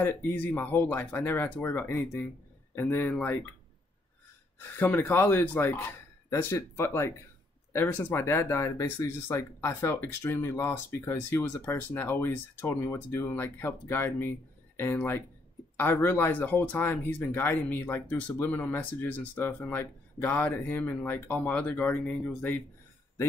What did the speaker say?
It easy my whole life. I never had to worry about anything. And then like coming to college, like that shit, like ever since my dad died, basically just like I felt extremely lost because he was the person that always told me what to do and like helped guide me. And like I realized the whole time he's been guiding me like through subliminal messages and stuff, and like God and him and like all my other guardian angels, they've